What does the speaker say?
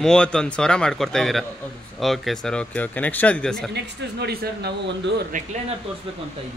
31,000 ಮಾಡ್ಕೊಡ್ತಾ ಇದ್ದೀರಾ. ಹೌದು sir. Okay sir, okay. Next ಯಾವ್ದಿದೆ sir? Next ನೋಡಿ ಸರ್, ನಾವು ಒಂದು ರೆಕ್ಲೈನರ್ ತೋರಿಸ್ಬೇಕು ಅಂತ.